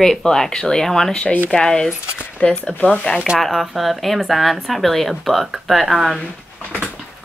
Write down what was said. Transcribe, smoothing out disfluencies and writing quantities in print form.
Grateful, actually. I want to show you guys this book I got off of Amazon. It's not really a book, but